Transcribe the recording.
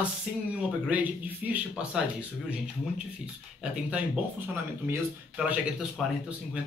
Assim, um upgrade, difícil de passar disso, viu, gente? Muito difícil. Ela tem que estar em bom funcionamento mesmo, para ela chegar entre os 40 e os 50